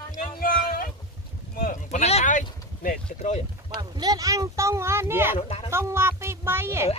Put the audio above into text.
ងងមើលប៉ុណ្ណឹងហើយ នេះទឹកក្រូច លឿនអញតុងអត់នេះតុងមកពី3។